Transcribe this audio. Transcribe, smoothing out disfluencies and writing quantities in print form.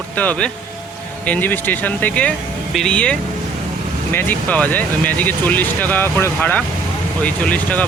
করতে হবে। NJP station থেকে বেরিয়ে ম্যাজিক পাওয়া যায়, ওই ম্যাজিকে 40 টাকা করে ভাড়া। ওই 40 টাকা।